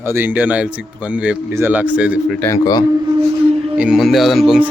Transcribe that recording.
ಅದು Indian oil ಸಿಕ್ತು, ಬಂದ್ವಿ, ಡೀಸೆಲ್ ಹಾಕ್ಸ್ತಾ ಇದ್ವಿ ಫುಲ್ ಟ್ಯಾಂಕು. ಇನ್ನು ಮುಂದೆ ಅದನ್ನು ಬಂಕ್.